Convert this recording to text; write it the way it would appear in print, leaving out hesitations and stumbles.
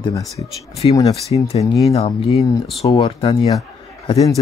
Message. في منافسين تانيين عاملين صور تانية هتنزل.